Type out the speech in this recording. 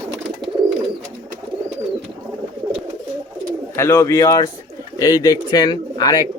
Hello viewers, এই দেখছেন আরেক।